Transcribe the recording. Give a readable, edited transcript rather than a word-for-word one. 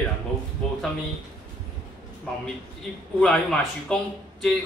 啦，无啥物，嘛毋伊有啦，伊嘛想讲这。